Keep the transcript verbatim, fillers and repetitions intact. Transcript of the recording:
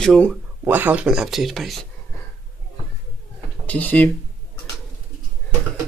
Usual, what house wouldn't have toothpaste? Tissue.